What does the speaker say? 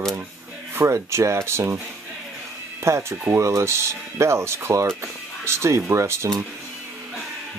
Fred Jackson, Patrick Willis, Dallas Clark, Steve Breaston,